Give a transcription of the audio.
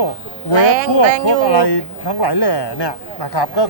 เวฟ แรง พวก แรงอยู่ พวกอะไรทั้งหลายแหล่เนี่ยนะครับก็